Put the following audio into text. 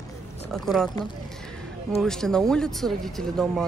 Аккуратно. Мы вышли на улицу, родители дома.